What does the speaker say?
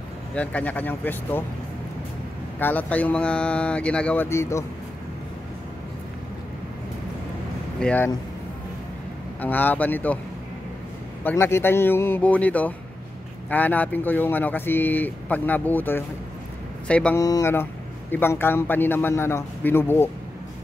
Yan, kanya-kanyang pwesto. Kalat pa yung mga ginagawa dito. Ayan. Ang haba nito. Pag nakita niyo yung buo nito, hahanapin ko yung ano, kasi pag nabuo to sa ibang ano, ibang company naman ano, binubuo.